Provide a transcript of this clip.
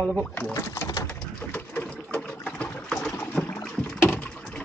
Of Uxmoor.